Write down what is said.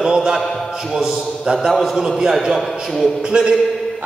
And all that. That was going to be her job. She will clean it.